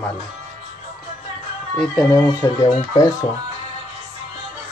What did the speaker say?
Mala. Y tenemos el de a un peso.